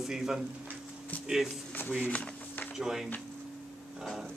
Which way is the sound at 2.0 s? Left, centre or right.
Left.